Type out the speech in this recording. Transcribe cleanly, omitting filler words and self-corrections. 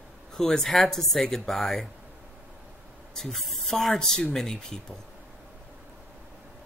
who has had to say goodbye to far too many people.